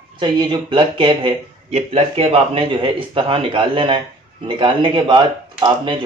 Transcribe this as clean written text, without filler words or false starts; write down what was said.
अच्छा, ये जो प्लग कैप है, ये प्लग कैप आपने जो है इस तरह निकाल लेना है। निकालने के बाद आपने जो